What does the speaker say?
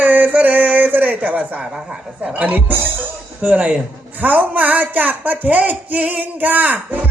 สเดสเดจะภาษามาหาแต่แซ่บ อันนี้ คืออะไรอ่ะ เขามาจากประเทศจีนค่ะ